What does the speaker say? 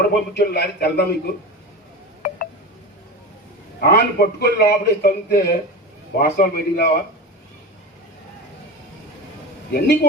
పంపించాడు లారీ తెలదా మీకు? ఆన్ని పట్టుకొని లోపలేసి తంతే వాస్తవాలు బయటికి రావా? ఇవన్నీ.